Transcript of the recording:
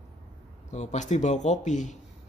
Oh, pasti bau kopi.